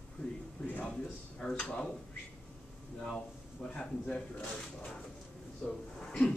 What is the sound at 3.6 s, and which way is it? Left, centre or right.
A man's voice, centre.